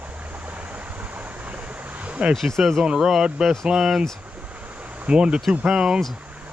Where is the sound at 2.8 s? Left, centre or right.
Centre.